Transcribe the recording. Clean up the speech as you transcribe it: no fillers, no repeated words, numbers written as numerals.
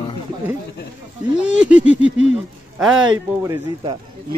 Ay, pobrecita.